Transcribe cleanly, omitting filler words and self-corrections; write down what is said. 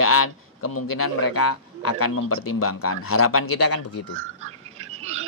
Kemungkinan mereka akan mempertimbangkan. Harapan kita kan begitu.